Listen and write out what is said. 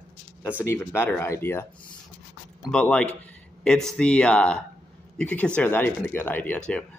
That's an even better idea. But like, it's the, you could consider that even a good idea too.